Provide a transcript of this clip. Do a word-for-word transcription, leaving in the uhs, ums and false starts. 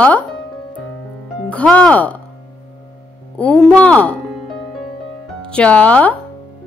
ঘ, উম, চ।